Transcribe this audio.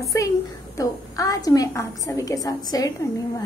सिंह। तो आज मैं आप सभी के साथ शेयर करने वाली।